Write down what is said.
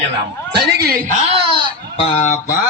গেলাম। তাই নাকি? হ্যাঁ। বাবা।